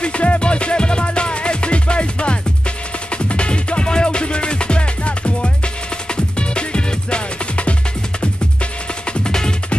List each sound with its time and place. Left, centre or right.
0.0 s music: left
6.5 s music: left
9.3 s music: centre